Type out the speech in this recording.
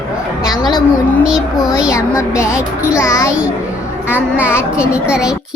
ഞങ്ങൾ മുന്നിൽ പോയി, അമ്മ ബാക്കിലായി. അമ്മ അച്ഛന് കുറെ.